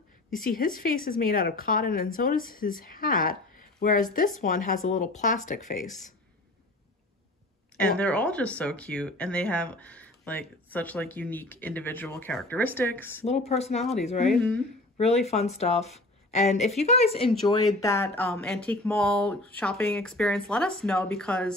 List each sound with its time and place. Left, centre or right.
0.4 s a woman's voice: left
7.8 s speech: centre
13.5 s a woman's voice: left
14.3 s speech: centre
15.0 s a woman's voice: left; by 21.5 s centre